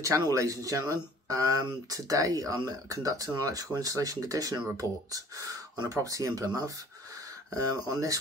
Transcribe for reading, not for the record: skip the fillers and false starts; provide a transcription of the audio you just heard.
Channel, ladies and gentlemen. Today I'm conducting an electrical installation conditioning report on a property in Plymouth. On this